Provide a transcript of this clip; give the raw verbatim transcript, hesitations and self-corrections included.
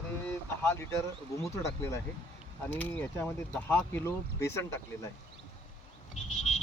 दहा लिटर गोमूत्र टाकलेलं आहे आणि याच्यामध्ये दहा किलो बेसन टाकलेलं आहे.